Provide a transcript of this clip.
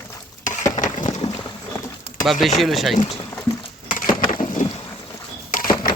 বা বেশি হলে 60।